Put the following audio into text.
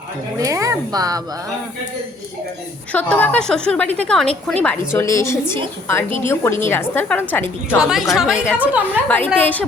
ওরে বাবা। সত্য কাকা শ্বশুর বাড়ি থেকে অনেকক্ষণই বাড়ি চলে এসেছি, আর ভিডিও করিনি রাস্তার, কারণ চারিদিকটা অন্ধকার হয়ে গেছে। বাড়িতে এসে।